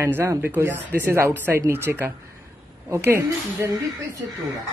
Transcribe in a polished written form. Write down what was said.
Hands, huh? Because this is outside नीचे का. Okay. डंडी पे से तोड़ा।